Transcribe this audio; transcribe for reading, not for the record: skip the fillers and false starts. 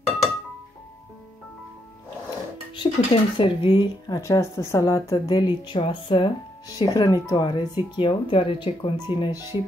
Și putem servi această salată delicioasă și hrănitoare, zic eu, deoarece conține și